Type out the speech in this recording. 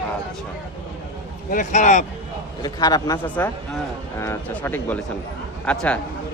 আচ্ছা, খারাপ। এটা খারাপ না চাচা? হ্যাঁ। আচ্ছা, সঠিক বলেছেন। আচ্ছা।